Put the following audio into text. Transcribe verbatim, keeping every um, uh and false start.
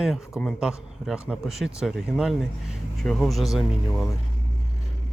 В коментарях напишіть, це оригінальний, чи його вже замінювали.